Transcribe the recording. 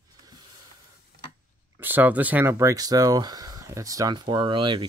So if this handle breaks though, it's done for really.